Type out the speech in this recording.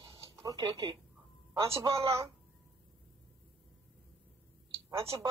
Okay. Aunty Bọ́lá. Aunty Bọ́lá.